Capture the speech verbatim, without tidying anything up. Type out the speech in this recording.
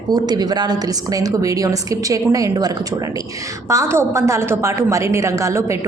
పూర్తి వివరాలు తెలుసుకునేందుకు వీడియోను స్కిప్ చేయకుండా ఎండ్ వరకు చూడండి. పాత ఒప్పందాలతో పాటు మరిన్ని రంగాల్లో పెట్టు.